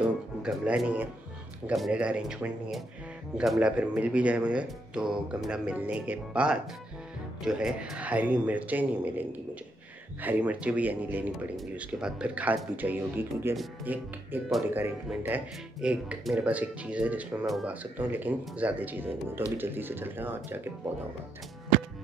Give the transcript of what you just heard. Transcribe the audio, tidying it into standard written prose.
तो गमला नहीं है, गमले का अरेंजमेंट नहीं है। गमला फिर मिल भी जाए मुझे तो गमला मिलने के बाद जो है हरी मिर्चें नहीं मिलेंगी मुझे, हरी मिर्चें भी यानी लेनी पड़ेंगी। उसके बाद फिर खाद भी चाहिए होगी, क्योंकि अभी एक पौधे का अरेंजमेंट है, एक मेरे पास एक चीज़ है जिसमें मैं उगा सकता हूँ, लेकिन ज़्यादा चीज़ें नहीं हैं। तो अभी जल्दी से चलते हैं और जाके पौधा उगाते हैं।